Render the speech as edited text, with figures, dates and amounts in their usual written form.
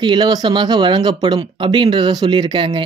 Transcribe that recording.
இலவசமாக வழங்கப்படும் அப்படின்றத சொல்லியிருக்காங்க.